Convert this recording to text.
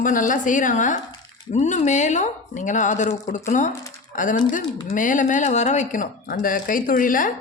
ரொம்ப நல்லா செய்கிறாங்க. இன்னும் மேலும் நீங்களாம் ஆதரவு கொடுக்கணும். அதை வந்து மேலே மேலே வர வைக்கணும் அந்த கைத்தொழிலை.